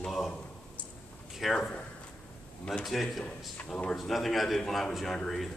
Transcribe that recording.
Slow, careful, meticulous. In other words, nothing I did when I was younger either.